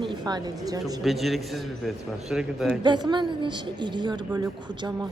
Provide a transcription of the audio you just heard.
İfade edeceğim Çok şimdi. Beceriksiz bir Batman. Sürekli dayak yiyor. Batman dediğin şey iri yarı, böyle kocaman.